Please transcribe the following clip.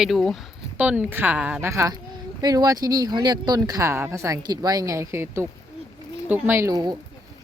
ไปดูต้นข่านะคะ ไม่รู้ว่าที่นี่เขาเรียกต้นข่าภาษาอังกฤษว่ายังไงคือตุก ตุกไม่รู้